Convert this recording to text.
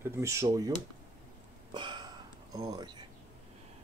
Let me show you. Okay.